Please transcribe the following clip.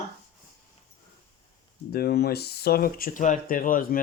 Дивимось, 44 розмір.